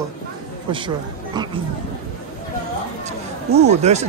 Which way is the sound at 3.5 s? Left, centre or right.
Right.